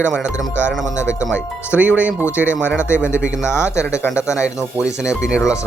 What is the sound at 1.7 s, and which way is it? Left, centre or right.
Speech, right.